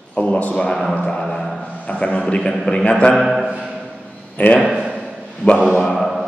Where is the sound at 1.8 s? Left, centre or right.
Left.